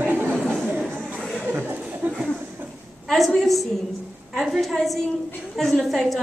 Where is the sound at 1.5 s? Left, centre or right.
Right.